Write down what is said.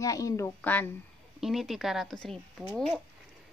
Indukan. Ini 300.000.